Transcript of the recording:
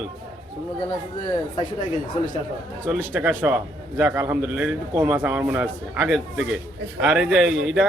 শুকনো জাল আছে যে 400 টাকা কেজি, 40 টাকা। 40 টাকা শ। যাক আলহামদুলিল্লাহ, এটা একটু কম আছে আমার মনে হচ্ছে আগের থেকে। আর এই যে এটা?